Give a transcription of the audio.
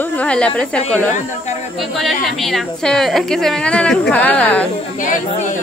No se le aprecia el color. ¿Qué color se mira? Es que se ven anaranjadas.